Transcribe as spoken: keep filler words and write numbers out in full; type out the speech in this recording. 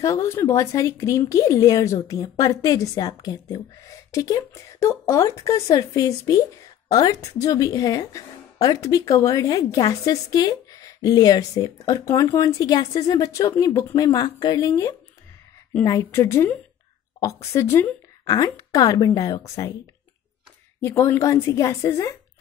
होगा उसमें बहुत सारी क्रीम की लेयर्स होती हैं, परतें जिसे आप कहते हो, ठीक है। तो अर्थ का सरफेस भी, अर्थ जो भी है, अर्थ भी कवर्ड है गैसेस के लेयर से। और कौन कौन सी गैसेस हैं बच्चों, अपनी बुक में मार्क कर लेंगे, nitrogen, oxygen and carbon dioxide. ये कौन कौन सी गैसेस हैं?